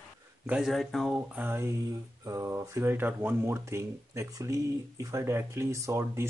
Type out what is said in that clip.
Guys, right now I figured out one more thing. Actually, if I directly sort this